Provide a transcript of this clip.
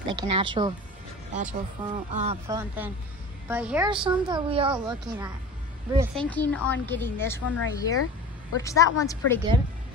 Like an actual phone thing. But here's some that we are looking at. We're thinking on getting this one right here, which that one's pretty good.